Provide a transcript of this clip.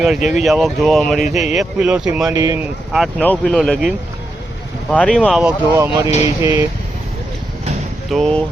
જેવી જ આવક જોવા મળી છે. એક કિલોથી માંડી 8-9 કિલો લગી ભારીમાં આવક જોવા મળી રહી છે. તો.